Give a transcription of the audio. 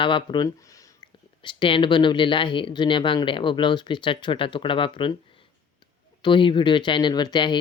वापरून स्टँड बनवलेला आहे, जुन्या बांगड्या व ब्लाऊज पीसचा छोटा तुकडा वापरून. तोही व्हिडिओ चॅनलवरती आहे.